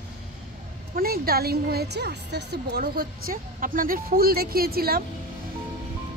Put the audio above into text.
অনেক ডালিম হয়েছে, আস্তে আস্তে বড় হচ্ছে। আপনাদের ফুল দেখিয়েছিলাম।